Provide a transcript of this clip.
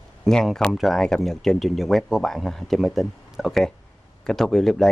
Ngăn không cho ai cập nhật trên trình duyệt web của bạn ha, trên máy tính. Ok, kết thúc video clip đây.